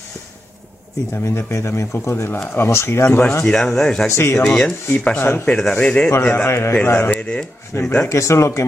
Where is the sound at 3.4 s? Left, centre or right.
Centre.